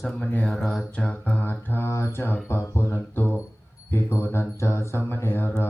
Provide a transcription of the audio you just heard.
Sāmaṇerā ca gahaṭṭhā ca pāpuṇantu bhikkhūnañca sāmaṇerā.